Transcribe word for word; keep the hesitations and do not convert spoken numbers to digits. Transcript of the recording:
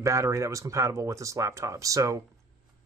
Battery that was compatible with this laptop. So.